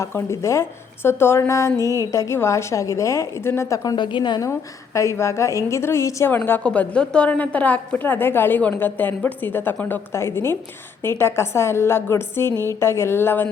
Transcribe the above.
ಹಾಕ್ಕೊಂಡಿದ್ದೆ. So ತೋರಣ ನೀಟಾಗಿ wash ಆಗಿದೆ. ಇದನ್ನು ತಗೊಂಡೋಗಿ ನಾನು ಇವಾಗ ಹೆಂಗಿದ್ರು ಈಚೆ ಒಣಗಾಕೋ ಬದಲು ತೋರಣ ಥರ ಹಾಕ್ಬಿಟ್ರೆ ಅದೇ ಗಾಳಿಗೆ ಒಣಗತ್ತೆ ಅಂದ್ಬಿಟ್ಟು ಸೀದಾ ತಗೊಂಡು ಹೋಗ್ತಾ ಇದ್ದೀನಿ. ನೀಟಾಗಿ ಕಸ ಎಲ್ಲ ಗುಡಿಸಿ ನೀಟಾಗಿ ಎಲ್ಲ.